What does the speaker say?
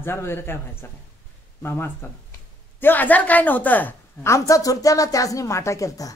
आजार वगैरे काय व्हायचा काय मामा असताना? ते आजार काय नव्हतं. आमचा चुलत्याला त्यासनी माटा केलता.